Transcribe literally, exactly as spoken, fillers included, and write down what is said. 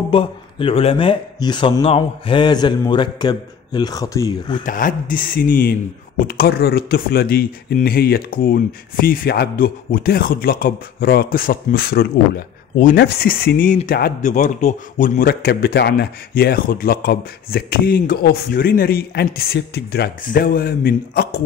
العلماء يصنعوا هذا المركب الخطير. وتعدي السنين وتقرر الطفلة دي إن هي تكون فيفي عبده وتاخد لقب راقصة مصر الأولى. ونفس السنين تعدي برضه والمركب بتاعنا ياخد لقب The King of Urinary Antiseptic Drugs، دواء من أقوى.